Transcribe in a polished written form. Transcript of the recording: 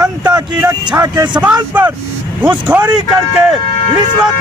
जनता की रक्षा के सवाल पर घूसखोरी करके रिश्वत।